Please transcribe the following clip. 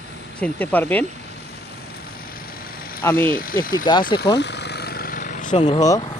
চিনতে পারবেন। আমি একটি গাছ এখন সংগ্রহ।